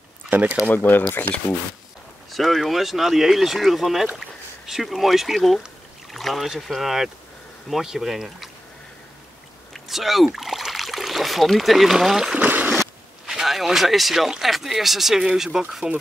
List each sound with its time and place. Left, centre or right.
0.3 s speech: right
0.7 s speech: left
2.3 s speech: centre
9.8 s speech: centre
12.4 s a sound: right
13.3 s speech: centre